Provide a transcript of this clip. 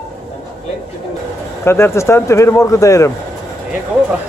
Hvernig ertu stemmdur fyrir morgundeginum? Ég er góður bara.